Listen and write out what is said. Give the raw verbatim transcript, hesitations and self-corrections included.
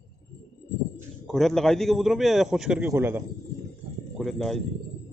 खुरत लगाई थी कबूतरों पे या खुश करके खोला था? खुरत लगाई थी।